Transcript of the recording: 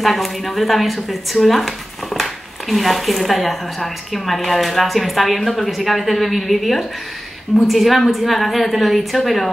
Está con mi nombre también súper chula. Y mirad qué detallazo, o sea, es que María, de verdad, si me está viendo, porque sí que a veces ve mis vídeos, muchísimas, muchísimas gracias, ya te lo he dicho, pero